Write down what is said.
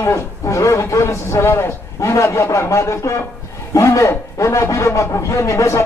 Της Ρόδου και όλης της Ελλάδας είναι αδιαπραγμάτευτο. Είναι ένα επίδομα που βγαίνει μέσα.